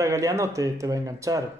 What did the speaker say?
Galeano te va a enganchar.